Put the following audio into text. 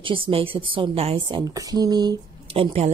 It just makes it so nice and creamy and